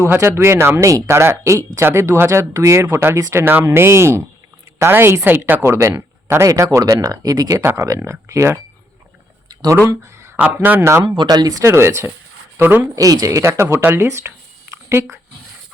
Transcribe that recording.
2002-এ নাম নেই, তারা এই যাদের 2002-এর ভোটার লিস্টে নাম নেই তারা এই সাইডটা করবেন, তারা এটা করবেন না, এদিকে তাকাবেন না। ক্লিয়ার? ধরুন আপনার নাম ভোটার লিস্টে রয়েছে, ধরুন এই যে এটা একটা ভোটার লিস্ট, ঠিক?